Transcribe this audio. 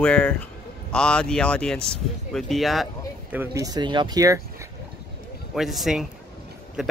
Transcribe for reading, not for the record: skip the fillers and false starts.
Where all the audience would be at. They would be sitting up here, witnessing the